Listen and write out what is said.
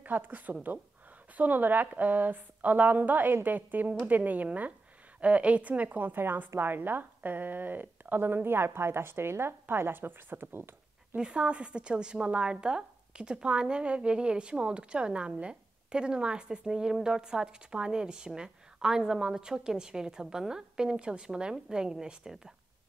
Katkı sundum. Son olarak alanda elde ettiğim bu deneyimi eğitim ve konferanslarla alanın diğer paydaşlarıyla paylaşma fırsatı buldum. Lisansüstü çalışmalarda kütüphane ve veri erişimi oldukça önemli. TED Üniversitesi'nin 24 saat kütüphane erişimi, aynı zamanda çok geniş veri tabanı benim çalışmalarımı zenginleştirdi.